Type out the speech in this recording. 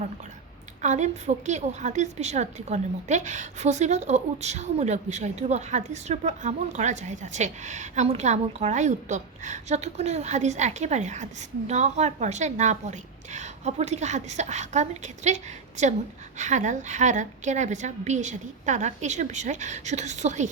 করা। আলেম, ফকিহ ও হাদিস বিশারদগণের মতে ফজিলত ও উৎসাহমূলক বিষয়ে দুর্বল হাদিসের উপর আমল করা জায়েজ আছে, এমনকি আমল করাই উত্তম, যতক্ষণ ওই হাদিস একেবারে হাদিস না হওয়ার পর্যায়ে না পড়ে। অপরদিকে হাদিসে আহকামের ক্ষেত্রে যেমন হালাল, হারাম, কেনাবেচা, বিয়ে শাদী, তালাক এসব বিষয়ে শুধু সহিহ।